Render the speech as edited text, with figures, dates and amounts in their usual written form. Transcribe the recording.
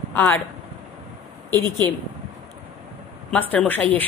আর এদিকে মাস্টারমশাই।